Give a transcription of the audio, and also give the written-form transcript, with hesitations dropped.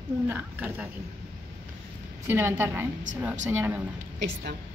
Una carta aquí. Sin levantarla, ¿eh? Solo señálame una. Esta.